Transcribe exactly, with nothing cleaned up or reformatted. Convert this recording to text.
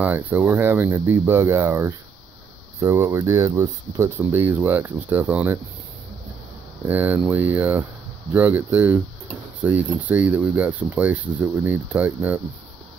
All right, so we're having to debug ours. So what we did was put some beeswax and stuff on it, and we uh, drug it through so you can see that we've got some places that we need to tighten up.